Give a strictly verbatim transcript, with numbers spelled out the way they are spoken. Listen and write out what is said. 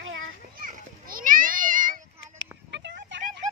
Inaya.